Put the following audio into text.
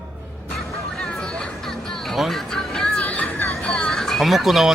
아니, 밥 먹고 나왔.